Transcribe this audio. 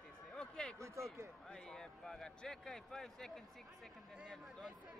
Okay, continue. Okay. Aj jeba ga, čekaj, 5 seconds, 6 seconds and then don't.